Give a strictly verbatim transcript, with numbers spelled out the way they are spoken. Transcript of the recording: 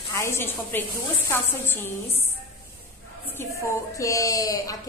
Aí, gente, comprei duas calças jeans, que, for, que é aqui.